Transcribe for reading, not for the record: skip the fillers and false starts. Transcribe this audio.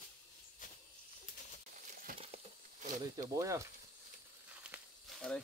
Con ở đây chờ bố nhá. Ở đây.